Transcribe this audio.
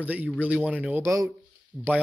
That you really want to know about, by